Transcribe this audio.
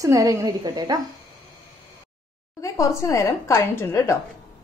കുറച്ച് നേരം ഇങ്ങനെ ഇരിക്കട്ടെ കേട്ടോ. കുറച്ച് നേരം കഴിഞ്ഞിട്ടുണ്ട് കേട്ടോ.